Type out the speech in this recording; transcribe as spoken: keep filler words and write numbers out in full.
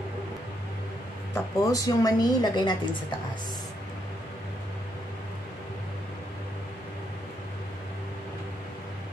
Tapos, yung mani, lagay natin sa taas.